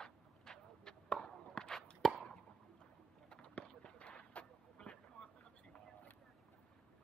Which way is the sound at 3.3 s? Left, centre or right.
Left.